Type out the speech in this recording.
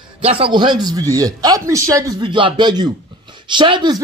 Guys, I go end this video here. Help me share this video, I beg you. Share this.